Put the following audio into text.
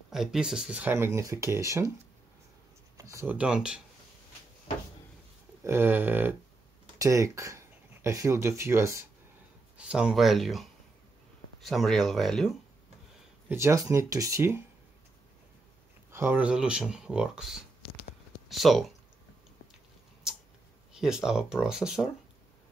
Eyepieces with high magnification, so don't take a field of view as some value, some real value. You just need to see how resolution works. So here's our processor.